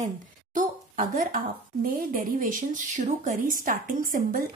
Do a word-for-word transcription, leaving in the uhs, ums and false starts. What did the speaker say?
N. तो अगर आपने डेरिवेशन शुरू करी स्टार्टिंग सिंबल।